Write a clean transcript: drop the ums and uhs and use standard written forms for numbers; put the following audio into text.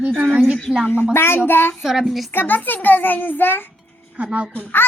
Hiç önce planlaması yok. Ben de. Sorabilirsiniz. Kapatın gözlerinizi. Kanal konusu.